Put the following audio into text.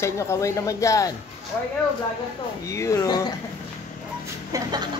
Sa inyo, kaway naman dyan. Okay kayo, vlogger to. You know.